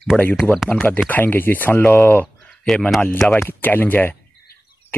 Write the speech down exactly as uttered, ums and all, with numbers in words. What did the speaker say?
बड़ा यूट्यूबर बनकर दिखाएंगे, ये सुन लो। ये मना लवा की चैलेंज है।